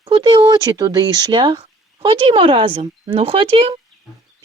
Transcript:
Куди очі, туди й шлях. Ходімо разом. Ну, ходім.